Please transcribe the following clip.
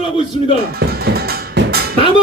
하고 있습니다.